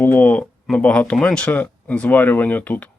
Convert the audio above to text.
Було набагато менше зварювання тут.